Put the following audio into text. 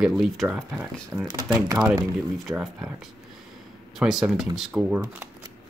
Get Leaf draft packs. And thank God I didn't get Leaf draft packs. 2017 score.